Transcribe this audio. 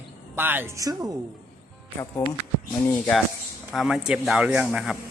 ไปชู ครับผมมื้อนี้ก็พามาเก็บดาวเรืองนะครับ